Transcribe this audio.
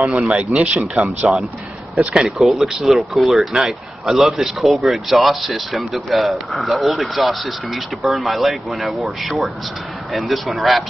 On when my ignition comes on. That's kind of cool. It looks a little cooler at night. I love this Cobra exhaust system. The old exhaust system used to burn my leg when I wore shorts, and this one wraps